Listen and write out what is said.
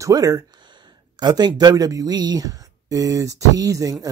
Twitter, I think WWE is teasing.